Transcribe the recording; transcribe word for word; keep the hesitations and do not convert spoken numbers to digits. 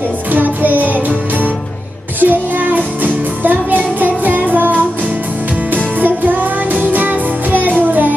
Tęsknoty. Przyjaźń to wielkie drzewo, co chroni nas przed.